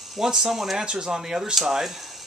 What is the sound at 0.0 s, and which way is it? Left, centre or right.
Speech, centre.